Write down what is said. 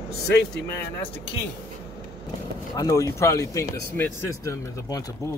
Safety, man, that's the key. I know you probably think the Smith system is a bunch of bull.